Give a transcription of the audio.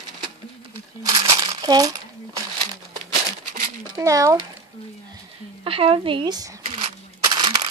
Okay. Now, I have these.